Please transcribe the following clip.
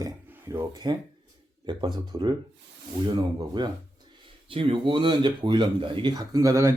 이렇게 맥반석돌을 올려놓은 거고요. 지금 요거는 이제 보일러입니다. 이게 가끔 가다가.